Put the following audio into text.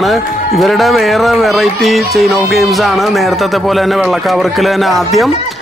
ഇവരുടെ വേറെ variety chain of games ആണ്. നേരത്തെ പോലെ തന്നെ വെള്ളക്കാവർക്കിൽ തന്നെ ആദ്യം.